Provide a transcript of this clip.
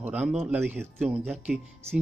Mejorando la digestión, ya que